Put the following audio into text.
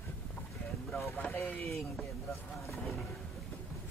Jendro maning, jendro maning.